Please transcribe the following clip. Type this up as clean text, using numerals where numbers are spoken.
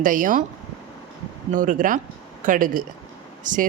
வெந்தயம், 100 கிராம் கடுகு.